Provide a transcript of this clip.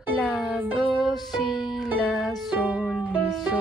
La, do, si, la, sol, mi, sol.